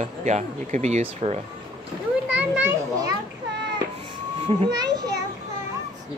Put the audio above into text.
Yeah, it could be used for a... You want my haircut? My haircut.